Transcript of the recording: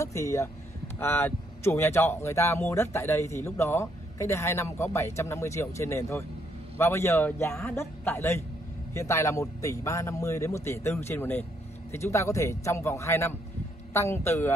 Thì chủ nhà trọ người ta mua đất tại đây thì lúc đó cách đây 2 năm có 750 triệu trên nền thôi. Và bây giờ giá đất tại đây hiện tại là 1 tỷ 350 đến 1 tỷ 4 trên một nền. Thì chúng ta có thể trong vòng 2 năm tăng từ